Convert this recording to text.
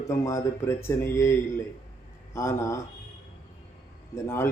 அது பிரச்சனையே இல்லை. ஆனால் இந்த நாள்.